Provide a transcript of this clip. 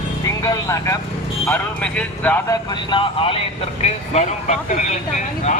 திங்கள் நகர் அருள்மிகு ராதாகிருஷ்ணா ஆலயத்திற்கு வரும் பக்தர்களுக்கு.